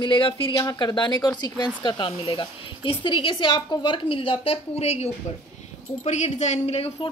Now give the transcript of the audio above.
मिलेगा, फिर यहाँ करदाने का और सीक्वेंस का काम मिलेगा। इस तरीके से आपको वर्क मिल जाता है पूरे के ऊपर। ऊपर ये डिजाइन मिलेगा।